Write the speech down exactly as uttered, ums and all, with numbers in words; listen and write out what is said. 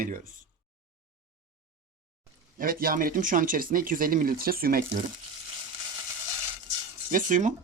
Ediyoruz. Evet, yağımı erittim. Şu an içerisine iki yüz elli mililitre suyumu ekliyorum. Ve suyumu